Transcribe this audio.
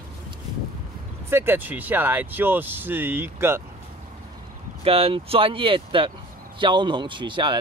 这个取下来就是一个跟专业的蕉农取下来。